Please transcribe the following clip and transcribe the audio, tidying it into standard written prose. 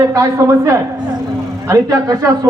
काय समस्या आहे आणि त्या कशा.